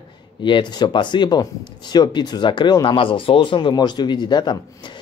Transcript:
Я это все посыпал, все, пиццу закрыл, намазал соусом, вы можете увидеть, да, там.